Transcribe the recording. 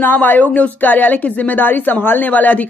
चुनाव आयोग ने उस कार्यालय की जिम्मेदारी संभालने वाले अधिकारी।